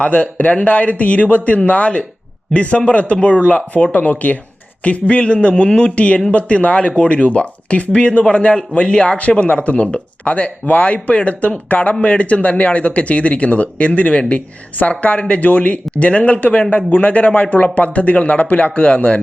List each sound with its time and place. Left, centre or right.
0.0 s a man's voice: left